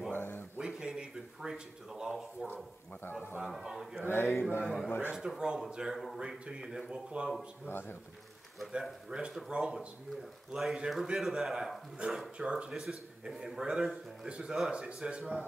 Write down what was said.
We can't even preach it to the lost world without the Holy Ghost. Amen. The rest of Romans there we'll read to you and then we'll close. God help you. But that rest of Romans lays every bit of that out. Church, and this is, and brethren, this is us. It says,